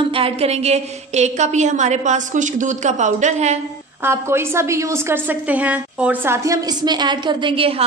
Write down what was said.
हम ऐड करेंगे 1 कप ये हमारे पास खुश्क दूध का पाउडर है, आप कोई सा भी यूज कर सकते हैं। और साथ ही हम इसमें ऐड कर देंगे।